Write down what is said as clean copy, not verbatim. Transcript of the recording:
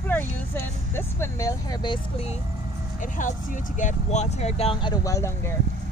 People are using this windmill here. Basically, it helps you to get water down at the well down there.